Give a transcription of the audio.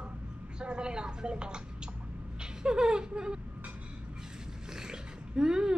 Sandali lang, sandali lang.